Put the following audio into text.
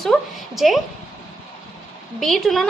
যে বিৰ তুলনাত।